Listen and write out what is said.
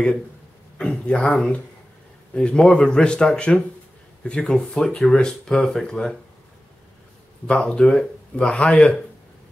Get your hand, and it's more of a wrist action. If you can flick your wrist perfectly, that'll do it. The higher